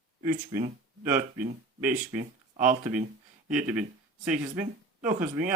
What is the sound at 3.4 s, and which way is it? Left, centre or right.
A man's voice, centre.